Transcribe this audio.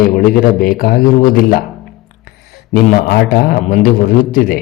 ಉಳಿದಿರಬೇಕಾಗಿರುವುದಿಲ್ಲ. ನಿಮ್ಮ ಆಟ ಮುಂದುವರಿಯುತ್ತಿದೆ.